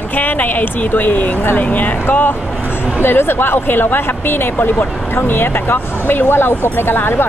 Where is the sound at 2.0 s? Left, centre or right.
Left.